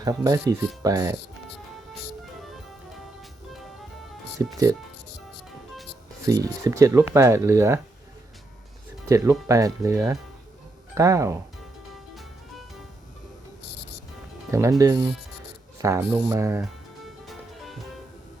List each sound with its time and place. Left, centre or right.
0.0 s speech: centre
4.4 s speech: centre
6.2 s speech: centre
9.0 s speech: centre
14.5 s speech: centre
17.0 s music: centre